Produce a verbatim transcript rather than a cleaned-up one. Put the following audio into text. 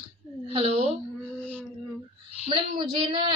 Hello madam, मुझे ना।